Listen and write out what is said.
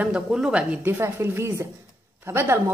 ده كله بقى بيدفع في الفيزا. فبدل ما